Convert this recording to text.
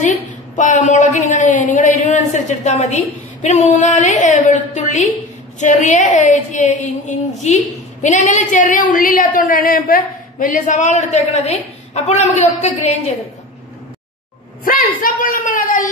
മുളക് നിങ്ങളുടെ എരിവിനനുസരിച്ച് എടുത്താൽ മതി. പിന്നെ 3-4 വെളുത്തുള്ളി, ചെറിയ ഇഞ്ചി, പിന്നെ അതിൽ ചെറിയ ഉള്ളി ഇല്ലാത്തതുകൊണ്ടാണ് ഇപ്പൊ വലിയ സവാള എടുത്തേക്കണത്. അപ്പോൾ നമുക്കിതൊക്കെ ഗ്രൈൻഡ് ചെയ്തെടുക്കാം ഫ്രണ്ട്സ്. അപ്പോൾ നമ്മൾ.